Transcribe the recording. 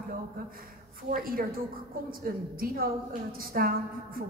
Lopen. Voor ieder doek komt een dino te staan. Bijvoorbeeld.